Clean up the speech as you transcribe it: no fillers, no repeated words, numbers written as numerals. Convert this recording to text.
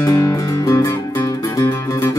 (no speech)